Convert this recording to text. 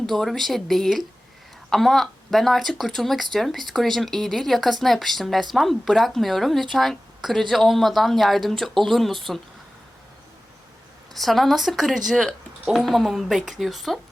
Doğru bir şey değil. Ama ben artık kurtulmak istiyorum. Psikolojim iyi değil. Yakasına yapıştım resmen. Bırakmıyorum. Lütfen kırıcı olmadan yardımcı olur musun? Sana nasıl kırıcı olmamamı bekliyorsun?